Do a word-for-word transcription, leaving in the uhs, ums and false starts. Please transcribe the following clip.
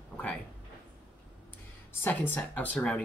Okay. Second set of surrounding